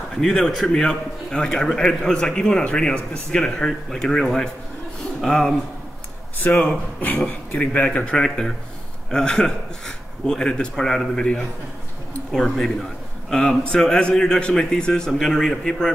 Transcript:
I knew that would trip me up. And like I was like, even when I was reading, I was like, this is gonna hurt, like in real life. So, getting back on track there, we'll edit this part out of the video, or maybe not. So as an introduction to my thesis, I'm gonna read a paper I